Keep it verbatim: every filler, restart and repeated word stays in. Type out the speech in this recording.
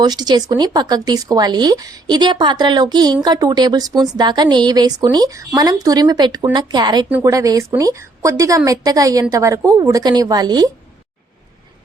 Roast చేసుకుని పక్కకు తీసుకోవాలి. ఇదే పాత్రలోకి ఇంకా టూ టేబుల్ స్పూన్స్ దాకా నెయ్యి వేసుకుని మనం తురిమి పెట్టుకున్న క్యారెట్ను కూడా వేసుకుని కొద్దిగా మెత్తగా అయ్యేంత వరకు ఉడకనివ్వాలి.